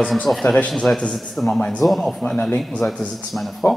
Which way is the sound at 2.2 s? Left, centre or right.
Centre.